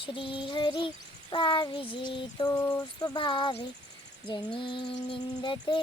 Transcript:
श्रीहरी वा विजितो स्वभावे जनी निंदते.